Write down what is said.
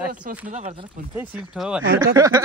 सोच्नु त पर्दैन कुन चाहिँ सिफ्ट हो भनेर।